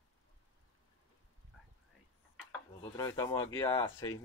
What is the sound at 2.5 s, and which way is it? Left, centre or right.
Dishes, centre.